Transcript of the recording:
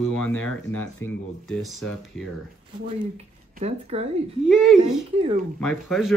Glue on there and that thing will disappear. Boy, that's great. Yay! Thank you. My pleasure.